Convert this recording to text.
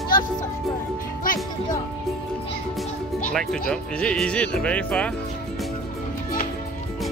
You should subscribe. Like to jog. Like to jog. Is it very far?